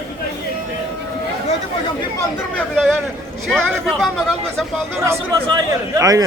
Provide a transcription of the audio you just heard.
Gördün hocam bir bandırmıyor bile yani. Şey hani bir banma kalmasan baldan aldırmıyor. Burası pazar yeri değil mi? Aynen.